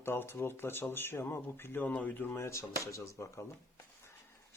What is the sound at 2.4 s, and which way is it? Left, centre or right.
Speech, left.